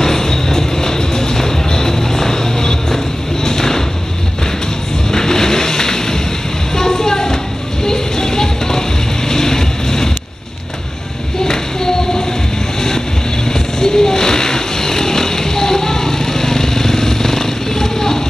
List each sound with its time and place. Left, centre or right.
0.0 s music: centre
3.4 s a sound: centre
5.1 s vehicle: centre
6.7 s a sound: centre
7.8 s music: centre
9.3 s vehicle: centre
11.4 s singing: centre
13.5 s vehicle: centre